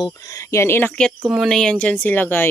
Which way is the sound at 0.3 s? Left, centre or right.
Left.